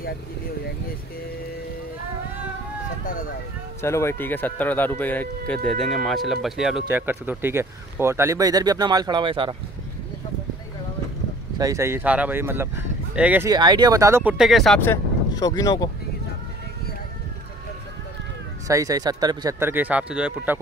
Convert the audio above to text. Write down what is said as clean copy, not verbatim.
आपके लिए हो जाएंगे इसके 70,000। चलो भाई ठीक है, 70,000 रुपये के दे देंगे माशाल्लाह। बछली आप लोग चेक कर सकते हो, ठीक है। और तालिब भाई इधर भी अपना माल खड़ा हुआ है सारा? सही सही सारा भाई, मतलब एक ऐसी आइडिया बता दो पुट्टे के हिसाब से शौकीनों को। सही सही, 70-75 के हिसाब से जो है पुट्टा।